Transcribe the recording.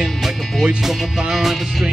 Like a voice from afar, I'm a stranger.